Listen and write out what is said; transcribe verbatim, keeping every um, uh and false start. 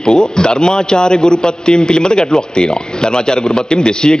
ධර්මාචාර්ය ගුරුපත්වීම පිළිබඳ ගැටලුවක් තියෙනවා. ධර්මාචාර්ය ගුරුපත්වීම දෙසිය.